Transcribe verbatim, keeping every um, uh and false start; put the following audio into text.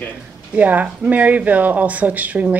Yeah, Maryville also extremely.